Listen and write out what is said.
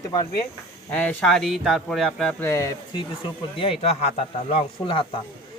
পারবে শাড়ি, তারপরে আপনার থ্রি পিসের উপর দিয়ে এটা হাতাটা লং ফুল হাতা।